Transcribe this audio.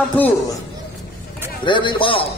Mampu. Dribbling the ball.